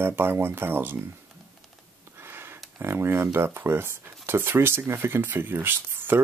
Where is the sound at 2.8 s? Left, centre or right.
Right.